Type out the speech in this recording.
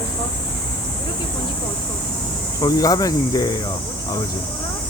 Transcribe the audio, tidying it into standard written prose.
이렇게 보니까 어디가 저기가 화면인데요, 아버지.